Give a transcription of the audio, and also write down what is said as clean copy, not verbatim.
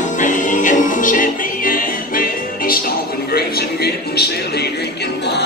Said me and Betty stomping grapes and getting silly, drinking wine.